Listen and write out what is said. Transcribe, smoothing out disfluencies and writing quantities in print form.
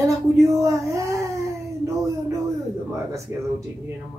Nakujua, ndo huyo, ndo huyo. Jamaa akasikia sauti nyingine.